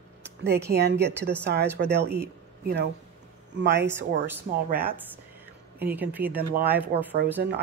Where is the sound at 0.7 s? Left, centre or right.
Right.